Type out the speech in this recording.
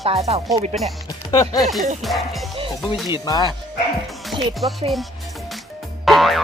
ตายเปล่าโควิดปะเนี่ย ผมเพิ่งไปฉีดมา ฉีดวัคซีน